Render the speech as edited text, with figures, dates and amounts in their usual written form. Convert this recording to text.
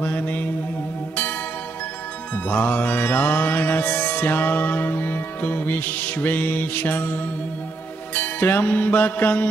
वाराणस्यां तु विश्वेशं त्र्यम्बकं।